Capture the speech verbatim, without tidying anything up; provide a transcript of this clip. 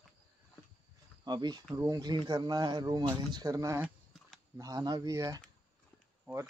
अभी room clean करना है, रूम अरेंज करना है, नहाना भी है और।